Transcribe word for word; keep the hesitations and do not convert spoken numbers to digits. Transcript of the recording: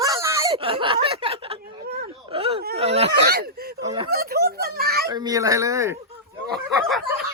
อะไร อะไร ไม่มีอะไรเลย